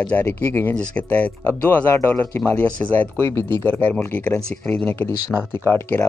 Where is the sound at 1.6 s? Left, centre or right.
Left.